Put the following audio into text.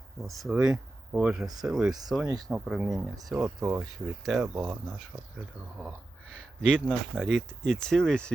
Благослови, Боже, силою сонячного проміння, всього того, що від Тебе, Бога нашого предорогого. Рід наш, нарід і цілий світ.